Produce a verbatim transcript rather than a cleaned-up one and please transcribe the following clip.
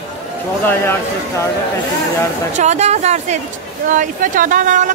चौदह हजार से स्टार्ट है, पैंतीस हजार तक। चौदह हजार से, इसमें चौदह हजार वाला।